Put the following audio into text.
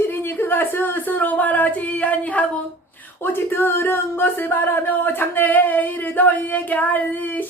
그가 스스로 말하지 아니하고 오직 들은 것을 말하며 장래의 일을 너희에게 알리.